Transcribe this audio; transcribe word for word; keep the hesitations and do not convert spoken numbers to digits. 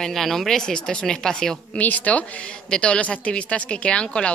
Vendrán hombres y esto es un espacio mixto de todos los activistas que quieran colaborar.